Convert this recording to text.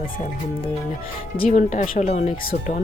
আছে আলহামদুলিল্লাহ। জীবনটা আসলে অনেক ছোট।